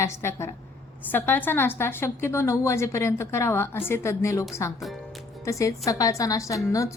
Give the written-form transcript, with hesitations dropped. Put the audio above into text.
नाश्ता करा. सकाळचा नाश्ता शक्यतो 9 वाजेपर्यंत करावा असे तज्ज्ञ लोक सांगतात. तसेच सकाळचा नाश्ता न